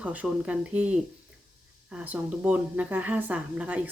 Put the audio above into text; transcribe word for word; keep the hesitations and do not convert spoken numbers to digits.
เขาชนกันที่ สองตัวบนนะคะห้าสามนะคะอีก